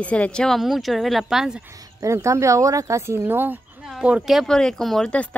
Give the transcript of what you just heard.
Se le echaba mucho la panza, pero en cambio ahora casi no. ¿Por qué? Porque como ahorita está